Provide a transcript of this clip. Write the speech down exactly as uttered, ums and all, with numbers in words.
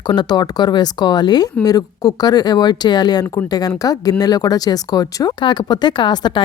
కున్న తోటకూర వేసుకోవాలి. మీరు కుక్కర్ అవాయిడ్ చేయాలి అనుకుంటే కనుక గిన్నెలో కూడా చేసుకోవచ్చు. కాకపోతే కాస్త.